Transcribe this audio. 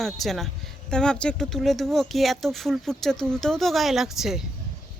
হচ্ছে না, তাই ভাবছি একটু তুলে দেবো কি, এত ফুল ফুটছে তুলতেও তো গায়ে লাগছে।